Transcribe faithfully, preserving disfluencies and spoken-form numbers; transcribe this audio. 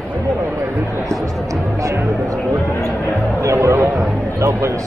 I got on my original system. It doesn't work anymore. Yeah, whatever. That'll bring.